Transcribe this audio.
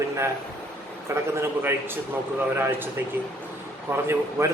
പിന്നെ കിടക്കുന്നതിന് മുമ്പ് കഴിച്ച് നോക്കുക. ഒരാഴ്ചത്തേക്ക് കുറഞ്ഞ് വരുന്ന.